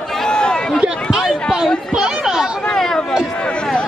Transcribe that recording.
We got iPhone Paora.